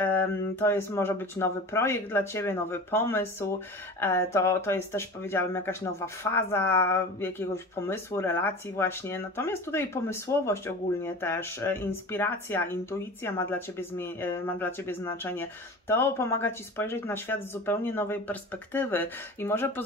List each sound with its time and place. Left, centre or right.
0.6 s speech: centre